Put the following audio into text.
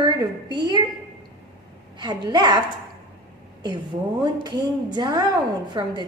Herd of bear had left, Yvonne came down from the